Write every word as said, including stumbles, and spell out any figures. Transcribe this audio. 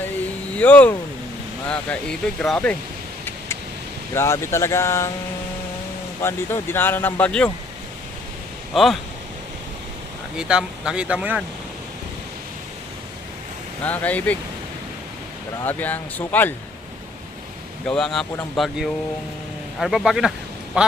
Ayun, mga kaibig, grabe. Grabe talagang kuan dito, dinaanan ng bagyo. Oh. Nakita, nakita mo yan. Mga kaibig. Grabe ang sukal. Gawa nga po ng bagyong, ano ba bagyo na?